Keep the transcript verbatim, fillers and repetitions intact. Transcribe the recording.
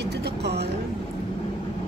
To the call.